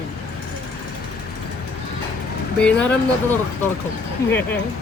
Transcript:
വൈകുന്നേരം ഇന്നത്തെ തുടക്കം.